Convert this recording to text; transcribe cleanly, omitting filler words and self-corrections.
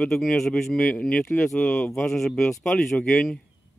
Według mnie, żebyśmy nie tyle co ważne, żeby rozpalić ogień,